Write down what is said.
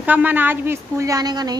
का मन आज भी स्कूल जाने का नहीं।